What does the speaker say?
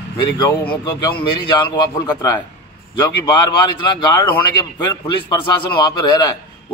मेरी गऊ को क्यों मेरी जान को वहाँ फुल खतरा है, जबकि बार बार इतना गार्ड होने के फिर पुलिस प्रशासन वहाँ पर रह रहा है।